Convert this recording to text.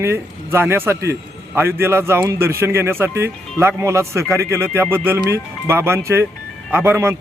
जाण्यासाठी, अयोध्येला जाऊन दर्शन घेण्यासाठी लाख मोलात सहकार्य केलं, त्याबद्दल मी बाबांचे आभार मानतो.